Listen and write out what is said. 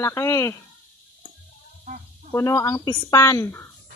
Laki. Puno ang pispan.